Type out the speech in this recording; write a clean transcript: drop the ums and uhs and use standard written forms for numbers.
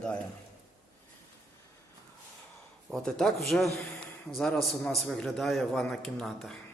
От і так вже зараз у нас виглядає ванна кімната.